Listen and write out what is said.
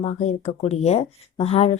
இருக்கக்கூடிய.